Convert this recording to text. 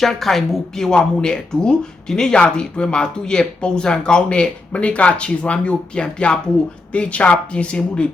ကြံ့ခိုင်မှုပြေဝမှုနဲ့အတူဒီနေ့ရာသီအတွင်းမှာသူ့ရဲ့ပုံစံကောင်းတဲ့မနစ်ကခြေစွမ်းမျိုးပြန်ပြဖို့တေချာပြင်ဆင်မှုတွေ။